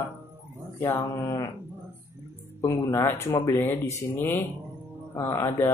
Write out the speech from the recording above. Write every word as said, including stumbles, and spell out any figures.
yang pengguna, cuma bedanya di sini uh, ada.